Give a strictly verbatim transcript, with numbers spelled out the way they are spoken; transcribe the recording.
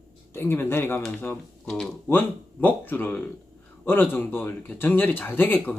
당기면 내려가면서 그 원 목줄을 어느 정도 이렇게 정렬이 잘 되게끔.